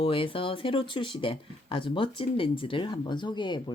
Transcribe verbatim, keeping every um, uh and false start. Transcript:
에서 새로 출시된 아주 멋진 렌즈를 한번 소개해 볼.